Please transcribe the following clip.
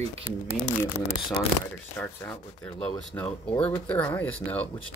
Convenient when a songwriter starts out with their lowest note or with their highest note, which